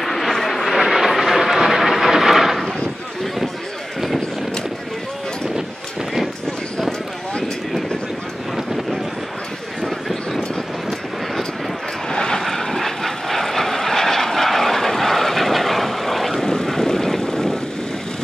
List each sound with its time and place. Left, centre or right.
0.0 s vehicle: centre
9.8 s a sound: centre
12.1 s vehicle: centre
12.4 s vehicle: centre